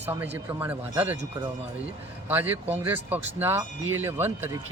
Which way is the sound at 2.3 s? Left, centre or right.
Centre.